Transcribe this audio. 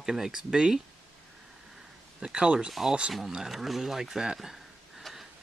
XB. The color's awesome on that. I really like that.